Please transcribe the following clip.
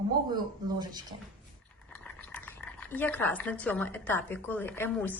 Допомогою ложечки. І якраз на цьому етапі, коли емульсія